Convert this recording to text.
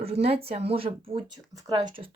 Руйнація може бути в кращу.